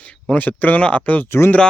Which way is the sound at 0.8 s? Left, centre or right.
Left.